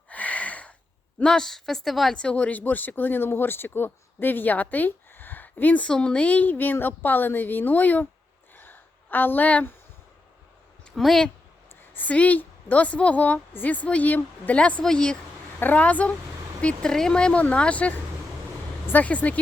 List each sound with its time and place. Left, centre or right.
0.1 s a sound: left
1.2 s a woman's voice: centre
2.1 s speech: centre
5.9 s speech: centre
8.5 s a sound: left
10.9 s a woman's voice: centre
11.9 s a woman's voice: left
15.6 s a woman's voice: left